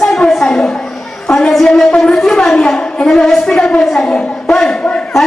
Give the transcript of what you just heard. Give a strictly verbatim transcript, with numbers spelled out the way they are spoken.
પહોંચાડ્યા અને જે લોકો મૃત્યુ પામ્યા એને અમે હોસ્પિટલ પહોંચાડ્યા, પણ.